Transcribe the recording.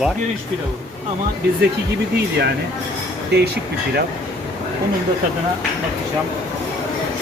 Pirinç pilavı. Ama bizdeki gibi değil yani. Değişik bir pilav. Bunun da tadına bakacağım.